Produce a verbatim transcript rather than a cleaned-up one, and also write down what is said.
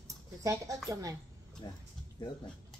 Tôi xé cái ớt trong này. Nè, cái ớt này.